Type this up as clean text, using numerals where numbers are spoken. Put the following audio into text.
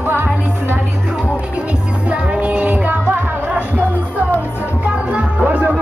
На ветру и вместе с нами ликовал, рожденный солнцем карнавал.